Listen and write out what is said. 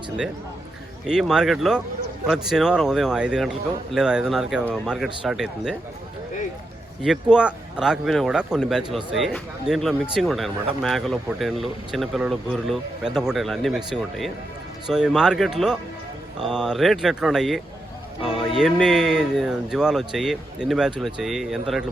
వచ్చింది. ఈ మార్కెట్లో ప్రతి శనివారం ఉదయం 5 గంటలకు లేదా 5:30కి మార్కెట్ స్టార్ట్ అవుతుంది. ఎక్కువ రాకపోయినా కూడా కొన్ని బ్యాచ్లు వస్తాయి. దీంట్లో మిక్సింగ్ ఉంటాయి అన్నమాట. మేకలు, పొటేన్లు, చిన్నపిల్లలు, గొర్రెలు, పెద్ద పొటేన్లు అన్నీ మిక్సింగ్ ఉంటాయి. సో ఈ మార్కెట్లో రేట్లు ఎట్లున్నాయి, ఎన్ని జీవాలు వచ్చాయి, ఎన్ని బ్యాచ్లు వచ్చాయి, ఎంత రేట్లు.